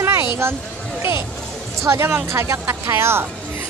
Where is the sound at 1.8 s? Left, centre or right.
Right.